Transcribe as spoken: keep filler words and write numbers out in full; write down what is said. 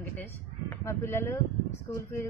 వెంకటేష్. మా పిల్లలు school fee.